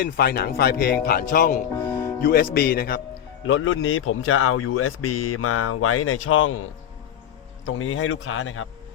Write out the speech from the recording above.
ไฟล์หนังไฟล์เพลงผ่านช่อง USB นะครับ รถรุ่นนี้ผมจะเอา USB มาไว้ในช่อง ตรงนี้ให้ลูกค้านะครับ